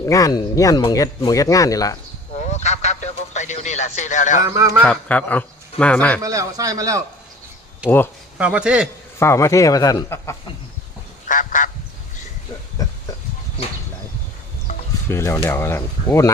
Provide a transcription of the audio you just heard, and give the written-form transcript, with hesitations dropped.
งานเฮียนหม่องเฮ็ดงานนี่ล่ะ โอ้ครับครับเดี๋ยวผมไปเดี๋ยวนี้แหละซื้อแล้วแล้ว มามามา ครับครับเอามามา ใส่มาแล้วใส่มาแล้ว โอ้ เอามาที่ เฝ้ามาเทว่าท่าน ครับครับ ซื้อแล้วแล้วว่าท่านโอ้